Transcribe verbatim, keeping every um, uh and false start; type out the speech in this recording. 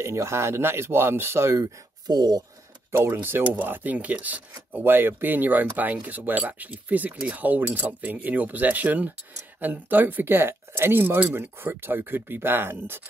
In your hand. And that is why I'm so for gold and silver. I think it's a way of being your own bank. It's a way of actually physically holding something in your possession. And don't forget, any moment crypto could be banned.